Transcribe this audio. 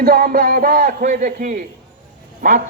কিন্তু আমরা অবাক হয়ে দেখি মাত্র।